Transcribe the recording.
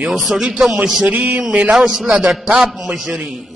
یو سړي ته مشري ملاو شوله، د ټاپ مشري.